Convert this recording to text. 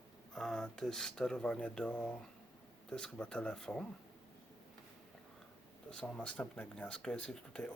A to jest sterowanie do... To jest chyba telefon. To są następne gniazdka. Jest ich tutaj.